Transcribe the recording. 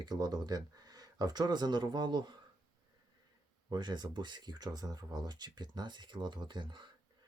кВт годин. А вчора згенерувало. Ой, вже я забув, скільки вчора згенерувало, чи 15 кВт годин.